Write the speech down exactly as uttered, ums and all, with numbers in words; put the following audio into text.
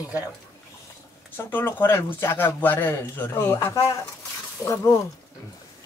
Sang tolo koral burci aka buare zori. Oh, aka gabo.